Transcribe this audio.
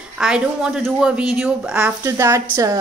I don't want to do a video after that.